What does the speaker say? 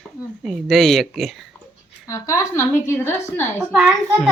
એ દઈ એક. આ કાચના, મેં કીધું રસના છે. પપ્પા, આન કરતા.